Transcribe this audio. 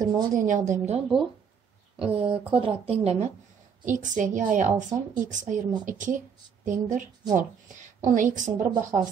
0 diýen ýagdaýymda bu kwadrat deňleme x-i ýaýa alsam, x aýyrmak 2 deňdir 0. Onda x-iň bir bahasy.